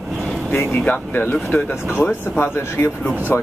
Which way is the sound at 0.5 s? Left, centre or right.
Left.